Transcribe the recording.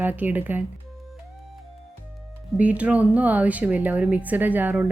ആക്കിയെടുക്കാൻ. ബീറ്ററോ ഒന്നും ആവശ്യമില്ല. ഒരു മിക്സിയുടെ ജാറുണ്ടെങ്കിൽ.